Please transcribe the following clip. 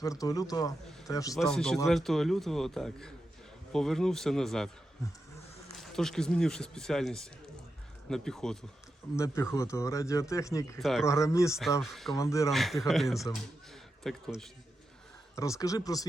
4 лютого теж став до лав. 24 лютого, так, повернувся назад. Трошки змінивши спеціальність на піхоту. На піхоту. Радіотехнік, Так. програміст став командиром піхотинцем. Так точно. Розкажи про свій.